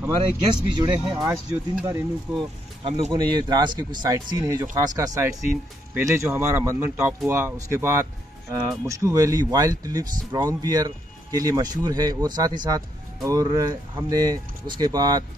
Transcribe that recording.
हमारे गेस्ट भी जुड़े हैं आज, जो दिन भर इनको हम लोगों ने ये द्रास के कुछ साइट सीन है, जो खास खास साइट सीन, पहले जो हमारा मनमन टॉप हुआ, उसके बाद Mushku valley wild tulips brown bear के लिए मशहूर है, और साथ ही साथ और हमने उसके बाद।